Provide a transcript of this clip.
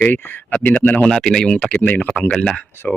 Okay? At dinatnan na ho natin na yung takip na yun nakatanggal na. So,